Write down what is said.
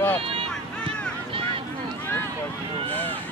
Up.